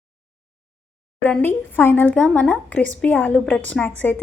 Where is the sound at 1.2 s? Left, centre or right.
Centre.